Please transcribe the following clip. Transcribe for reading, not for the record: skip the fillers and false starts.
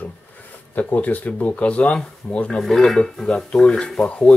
Так вот, если был казан, можно было бы готовить в походе.